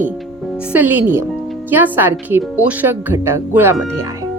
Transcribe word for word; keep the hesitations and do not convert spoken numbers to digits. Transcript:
Selenium यासारखे पोषक घटक गुळामध्ये आहे.